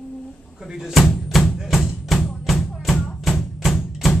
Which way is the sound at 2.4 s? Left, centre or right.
Centre.